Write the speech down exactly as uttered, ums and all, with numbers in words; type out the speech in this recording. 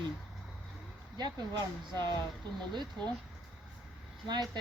Дякую вам за ту молитву. Знаєте,